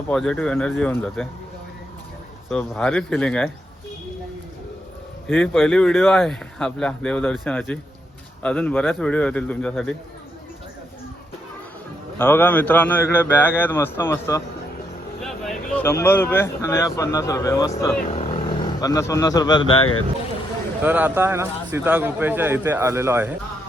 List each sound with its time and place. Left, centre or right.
0.1 s a man's voice: centre
2.5 s a man's voice: centre
5.3 s a man's voice: centre
12.2 s a man's voice: centre
19.8 s speech: left
20.8 s a man's voice: centre